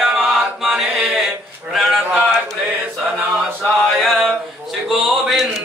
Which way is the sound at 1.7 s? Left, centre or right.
Centre.